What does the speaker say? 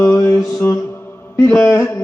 Duysun bilen.